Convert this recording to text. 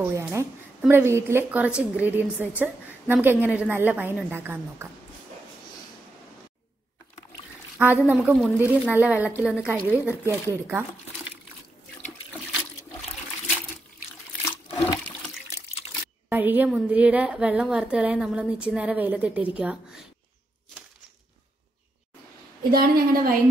പോവുകയാണേ. നമ്മുടെ വീട്ടിലെ കുറച്ച് ഇൻഗ്രീഡിയൻസ് വെച്ച് നമുക്ക് എങ്ങനെ ഒരു നല്ല വൈൻ ഉണ്ടാക്കാമെന്ന് നോക്കാം. ആദ്യം നമുക്ക് മുന്തിരി നല്ല വെള്ളത്തിലൊന്ന് കഴുകി വൃത്തിയാക്കി എടുക്കാം. കഴുകിയ മുന്തിരിയുടെ വെള്ളം വാർത്ത് കളയാൻ നമ്മളൊന്ന് ഇച്ചിരി നേരം വെയിലത്തിട്ടിരിക്കുക. ഇതാണ് ഞങ്ങളുടെ വൈൻ.